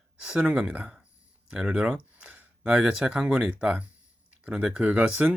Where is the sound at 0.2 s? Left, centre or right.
Centre.